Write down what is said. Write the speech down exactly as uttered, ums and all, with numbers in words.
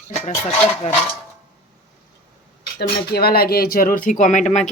આપણા શક્કરપારા તમને કેવા લાગે એ જરૂરથી કોમેન્ટમાં.